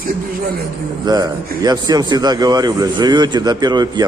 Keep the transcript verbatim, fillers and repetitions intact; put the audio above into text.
Все бежали от него. Да, я всем всегда говорю, блядь, живете до первой пьянки.